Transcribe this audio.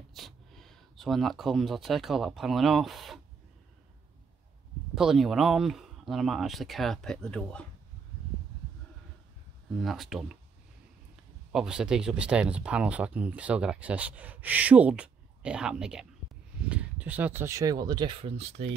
So when that comes, I'll take all that panelling off, put the new one on, and then I might actually carpet the door. And that's done. Obviously these will be staying as a panel so I can still get access should it happen again. Just thought I'd show you what the difference the